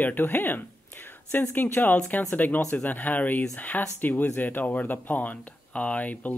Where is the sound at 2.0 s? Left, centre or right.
Left.